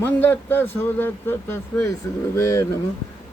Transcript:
মন্দত্ত সৌদত্ত তস্মৈ শ্রী গুরুবে নমঃ।